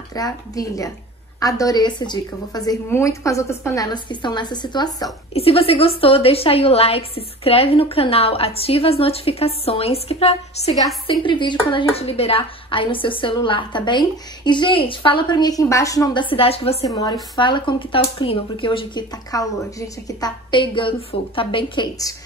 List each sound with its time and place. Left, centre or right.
0.1 s speech: centre